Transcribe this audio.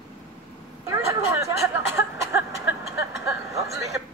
Here's your hotel. Speak.